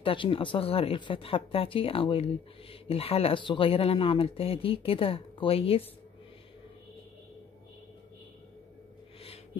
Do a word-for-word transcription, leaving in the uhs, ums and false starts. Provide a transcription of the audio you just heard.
عشان أصغر الفتحة بتاعتي أو الحلقة الصغيرة اللي أنا عملتها دي كده كويس.